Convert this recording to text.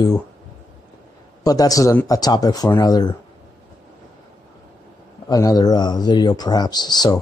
But that's a topic for another video perhaps. So.